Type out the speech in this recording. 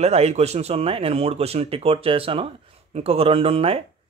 5 questions ఉన్నాయి. నేను 3 question టిక్అవుట్ చేశాను, ఇంకొక 2 ఉన్నాయి.